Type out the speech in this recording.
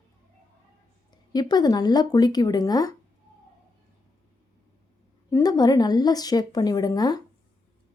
இப்போ இது நல்லா குலுக்கி விடுங்க. இந்த மாதிரி நல்லா ஷேக் பண்ணி விடுங்க.